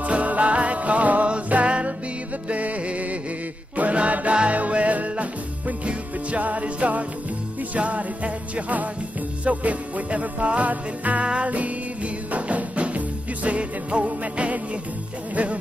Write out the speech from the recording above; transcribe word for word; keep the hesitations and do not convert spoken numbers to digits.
A lie, 'cause that'll be the day when I die. Well, when Cupid shot his dart, he shot it at your heart. So if we ever part, then I leave you. You sit and hold me and you tell